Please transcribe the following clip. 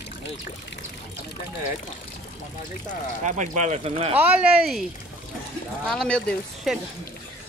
Tá na internet, mano. Tá mais balançando, né? Olha aí. Fala, meu Deus, chega.